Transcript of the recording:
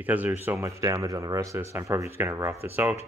Because there's so much damage on the rest of this, I'm probably just going to rough this out.